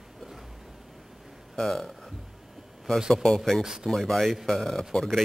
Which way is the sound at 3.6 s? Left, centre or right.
Centre.